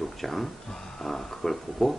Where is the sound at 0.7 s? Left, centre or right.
Centre.